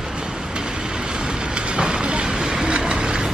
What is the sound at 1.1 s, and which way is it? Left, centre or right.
Train, centre.